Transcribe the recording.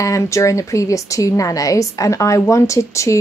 during the previous two nanos, and I wanted to